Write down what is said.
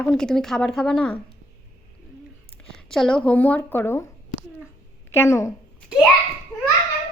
এখন কি তুমি খাবার খাবা না? চলো হোমওয়ার্ক করো। কেন?